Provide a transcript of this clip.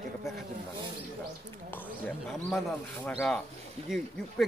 제가 백화점 나갔습니다. 예, 반만한 하나가 이게 600.